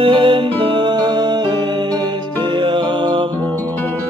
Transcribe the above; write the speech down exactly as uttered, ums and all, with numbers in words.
Ofrenda es de amor.